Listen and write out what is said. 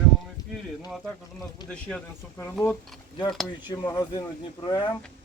Прямому ефірі. Ну а також у нас буде ще один суперлот, дякуючи магазину Дніпро М.